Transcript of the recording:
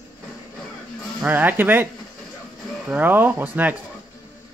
Alright, activate. Throw. What's next?